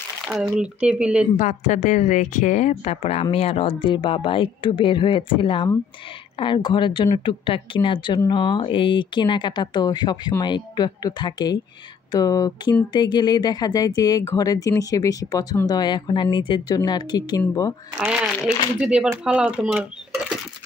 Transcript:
আর এগুলো টেবিলে। বাচ্চাদের রেখে তারপর আমি আর অদ্রির বাবা একটু বের হয়েছিলাম আর ঘরের জন্য টুকটাক কেনার জন্য। এই কেনাকাটা তো সবসময় একটু একটু থাকেই, তো কিনতে গেলেই দেখা যায় যে ঘরের জিনিসে বেশি পছন্দ হয়। এখন আর নিজের জন্য আর কি কিনবো। আয়ান, এগুলো যদি এবার ফালাও তোমার।